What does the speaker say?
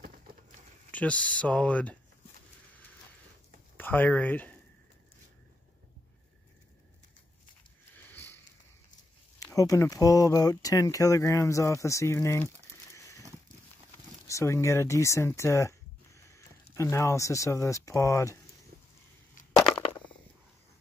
Just solid pyrite. Hoping to pull about 10 kilograms off this evening so we can get a decent analysis of this pod.